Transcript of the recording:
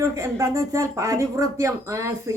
എന്താന്ന് വെച്ചാൽ പാതിവ്രത്യം, ആ.